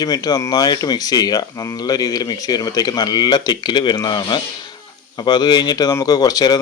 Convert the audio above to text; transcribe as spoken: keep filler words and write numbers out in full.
Minute നന്നായിട്ട് mix ചെയ്യുക. നല്ല രീതിയിൽ മിക്സ് ചെയ്യുമ്പോഴത്തേക്ക് നല്ല തിക്കിൽ വരുന്നതാണ്. അപ്പോൾ അത് കഴിഞ്ഞിട്ട് നമുക്ക് കുറച്ച് നേരം.